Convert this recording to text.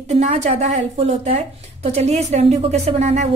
इतना ज़्यादा हेल्पफुल होता है। तो चलिए इस रेमेडी को कैसे बनाना है।